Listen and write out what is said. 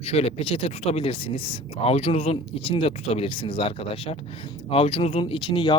Şöyle peçete tutabilirsiniz. Avucunuzun içini de tutabilirsiniz arkadaşlar. Avucunuzun içini yağ.